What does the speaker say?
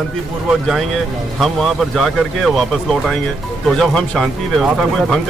शांतिपूर्वक जाएंगे, हम वहां पर जा करके वापस लौट आएंगे। तो जब हम शांति व्यवस्था को भंग।